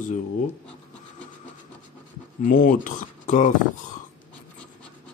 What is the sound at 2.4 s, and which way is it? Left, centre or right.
Speech, left.